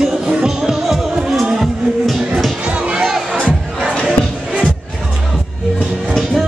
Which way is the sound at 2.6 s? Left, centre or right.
Right.